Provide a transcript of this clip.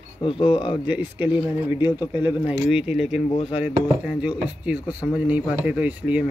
दोस्तों, और इसके लिए मैंने वीडियो तो पहले बनाई हुई थी, लेकिन बहुत सारे दोस्त हैं जो इस चीज़ को समझ नहीं पाते, तो इसलिए।